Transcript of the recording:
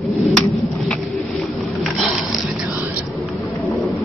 Oh my God.